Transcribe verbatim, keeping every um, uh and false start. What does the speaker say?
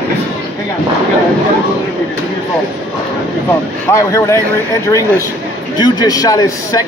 Hang on, we gotta, we gotta do an interview. Give me your phone. Give me your phone. All right, we're here with Andrew, Andrew English. Dude just shot his second.